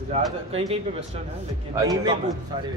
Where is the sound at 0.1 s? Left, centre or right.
Right.